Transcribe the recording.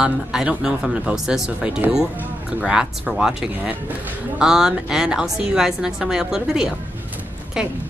I don't know if I'm going to post this, so if I do, congrats for watching it. And I'll see you guys the next time I upload a video. Okay.